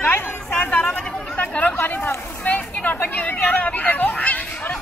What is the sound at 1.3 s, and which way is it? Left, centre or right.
Chatter, left.